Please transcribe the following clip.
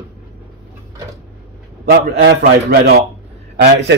That air fryer's red hot. It says